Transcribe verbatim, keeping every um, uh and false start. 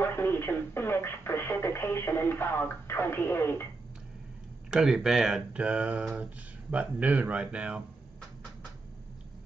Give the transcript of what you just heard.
North Meacham, mixed precipitation and fog, twenty-eight. It's gonna be bad. Uh, it's about noon right now.